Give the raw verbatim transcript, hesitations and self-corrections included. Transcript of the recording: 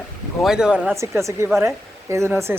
ঘুমাইতে পারে না, চিকটা চিকটি পারে, এই জন্য হচ্ছে।